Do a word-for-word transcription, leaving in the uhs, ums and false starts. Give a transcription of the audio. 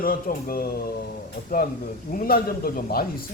좀 그 어떠한 그 의문한 점도 좀 많이 있습니다.